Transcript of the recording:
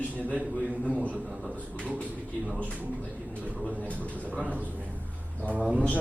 Сьогоднішній день ви не можете надати суду доказів, які, на вашу думку, необхідні для проведення експертизи. Я правильно розумію? На жаль,